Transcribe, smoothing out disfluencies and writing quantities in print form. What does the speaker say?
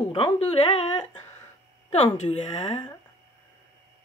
Don't do that. Don't do that.